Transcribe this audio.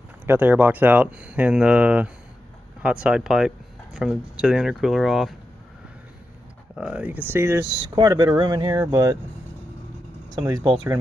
Got the airbox out and the hot side pipe to the intercooler off. You can see there's quite a bit of room in here, but some of these bolts are going to